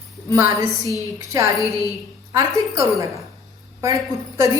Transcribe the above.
मानसिक, शारीरिक, आर्थिक करू नका, पण कधी.